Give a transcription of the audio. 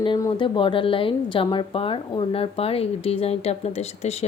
এর মধ্যে border line, জামার পাড়, ওড়নার পাড়, এই ডিজাইনটা আপনাদের সাথে শেয়ার।